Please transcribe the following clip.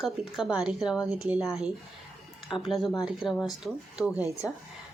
Cup इतका बारीक रवा घेतलेला आहे. आपला जो बारीक रवा असतो तो घ्यायचा.